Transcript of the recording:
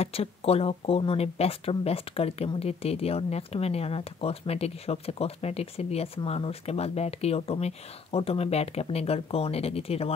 अच्छा क्लॉक को उन्होंने बेस्ट बेस्ट करके मुझे दे दिया। और नेक्स्ट मैंने आना था कॉस्मेटिक शॉप से, कॉस्मेटिक से लिया सामान और उसके बाद बैठ गई ऑटो में बैठ के अपने घर को आने लगी थी रवाना।